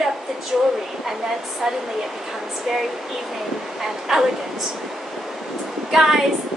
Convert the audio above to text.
Up the jewelry, and then suddenly it becomes very evening and elegant. Guys,